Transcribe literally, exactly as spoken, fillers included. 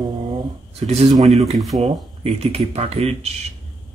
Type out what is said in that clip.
So this is the one you're looking for, A T K package.